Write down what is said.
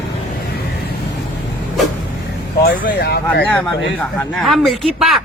ซอยไว้ หันหน้ามาเลยค่ะ หันหน้า ห้ามมีขี้ปาก